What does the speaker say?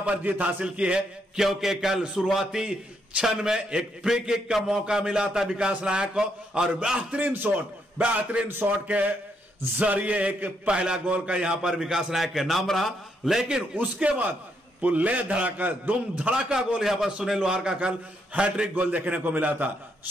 पर जीत हासिल की है, क्योंकि कल शुरुआती क्षण में एक फ्री किक का मौका मिला था विकास नायक को और बेहतरीन शॉट के जरिए एक पहला गोल का यहां पर विकास नायक के नाम रहा। लेकिन उसके बाद पुल्ले धड़ाका दुम धड़ाका गोल यहां पर सुनील लोहार का कल हैट्रिक गोल देखने को मिला था।